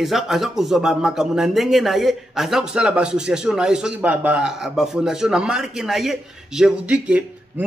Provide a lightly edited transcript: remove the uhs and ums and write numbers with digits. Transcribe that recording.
Aza kozwa bamakambo na ndenge na ye, aza kosala baassociation na ye, soki bafondation na marque na ye. Je vous dis que.